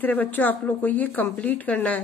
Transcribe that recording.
तरह बच्चों आप लोग को ये कंप्लीट करना है।